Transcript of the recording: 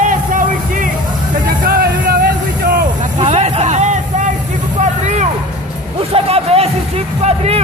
Cabeça, Wichi! Que se acabe de una vez, Huicho. La cabeza. Puxa a cabeça, estica o quadril. Puxa a cabeça, estica o quadril.